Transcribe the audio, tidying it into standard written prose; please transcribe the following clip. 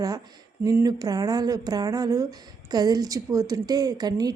నిన్ను ప్రాణాలు కదిల్చిపోతుంటే కన్నీటి.